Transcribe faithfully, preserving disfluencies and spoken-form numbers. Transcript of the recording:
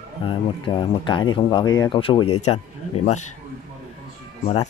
À, một một cái thì không có cái cao su ở dưới chân bị mất. Mà đắt.